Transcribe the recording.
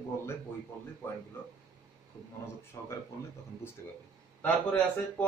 বললে, বই পড়লে, পয়েন্টগুলো খুব মনোযোগ সহকারে পড়লে তখন বুঝতে পারবে। তারপরে আছে।